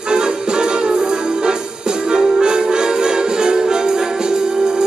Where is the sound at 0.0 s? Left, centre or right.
Centre.